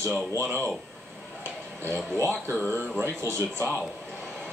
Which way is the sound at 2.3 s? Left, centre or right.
Left.